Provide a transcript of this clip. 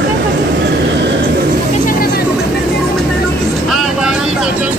Agua.